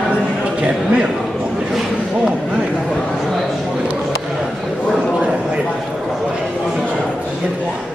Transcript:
Ich kèn mieë.